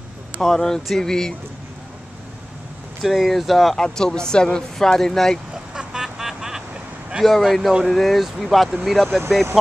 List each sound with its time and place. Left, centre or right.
0.4 s speech: centre
3.0 s speech: centre
5.8 s vehicle: centre
7.2 s speech: centre